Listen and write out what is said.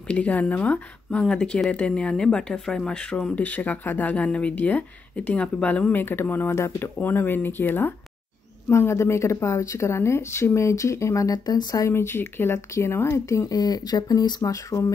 පිළිගන්නවා. මං අද කියලා දෙන්න යන්නේ butterfly mushroom dish එකක් හදාගන්න විදිය. ඉතින් අපි බලමු මේකට මොනවද අපිට ඕන වෙන්නේ කියලා. මං අද මේකට පාවිච්චි කරන්නේ ෂිමේජි එහෙම නැත්නම් සයිමේජි කියලත් කියනවා. ඉතින් ඒ ජපනීස් මෂ්රූම්.